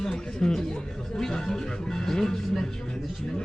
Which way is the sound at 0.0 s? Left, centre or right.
Centre.